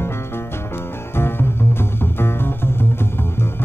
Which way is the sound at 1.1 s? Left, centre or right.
Left.